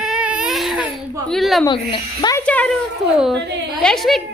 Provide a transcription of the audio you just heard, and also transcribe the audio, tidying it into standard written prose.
ಇಲ್ಲ ಮಗ್ನೆ, ಬಾಯ್ ಚಾರು. ಯಶ್ವಿಕ್.